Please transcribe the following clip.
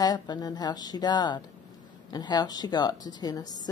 Happened and how she died, and how she got to Tennessee.